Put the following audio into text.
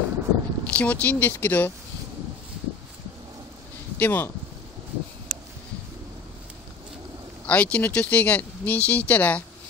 気持ちいいんですけど、でも、相手の女性が妊娠したら、